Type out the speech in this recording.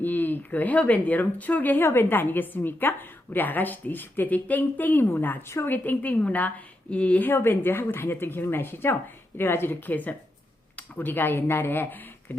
이 그 헤어밴드, 여러분 추억의 헤어밴드 아니겠습니까? 우리 아가씨들 20대 때 땡땡이 문화, 추억의 땡땡이 문화 이 헤어밴드 하고 다녔던 기억나시죠? 이래가지고 이렇게 해서 우리가 옛날에 그